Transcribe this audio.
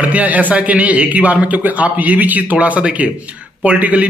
भर्तियां ऐसा है कि नहीं एक ही बार में, क्योंकि आप ये भी चीज थोड़ा सा देखिए, पॉलिटिकली।